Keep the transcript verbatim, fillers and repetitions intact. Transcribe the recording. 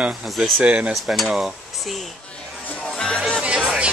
As they say in Espanol. Sí.